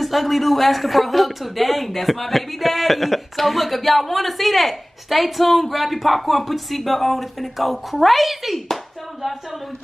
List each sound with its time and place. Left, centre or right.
0.0 s speech: centre